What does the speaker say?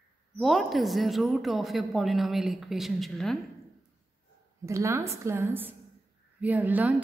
What is the root of a polynomial equation, children? In the last class, we have learned